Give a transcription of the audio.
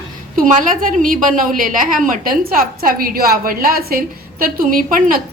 तुम्हाला जर मी बनवलेला ह्या मटन चापचा व्हिडिओ आवडला असेल तर तुम्ही पण नक्की.